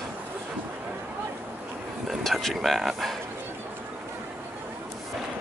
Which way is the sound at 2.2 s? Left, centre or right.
Centre.